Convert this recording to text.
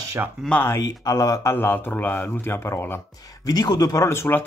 Lascia mai all'altro l'ultima parola. Vi dico due parole sull'altra.